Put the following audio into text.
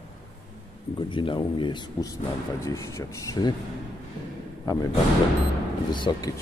Godzina u mnie jest 8:23. Mamy bardzo wysokie